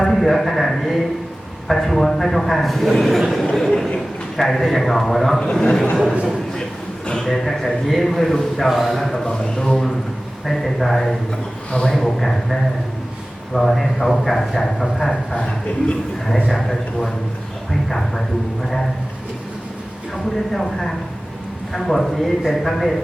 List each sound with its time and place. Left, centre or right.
0.1 s a sound: centre
1.6 s a man's voice: centre
3.5 s a man's voice: centre
5.4 s speech: centre
7.2 s a man's voice: centre
9.1 s speech: centre
10.4 s a man's voice: centre
11.3 s a man's voice: centre
11.9 s speech: centre
15.4 s a man's voice: left
16.5 s a man's voice: centre
20.5 s a man's voice: centre